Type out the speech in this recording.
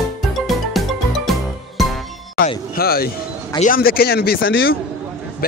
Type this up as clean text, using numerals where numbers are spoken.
Hi. Hi. I am the Kenyan Beast, and you?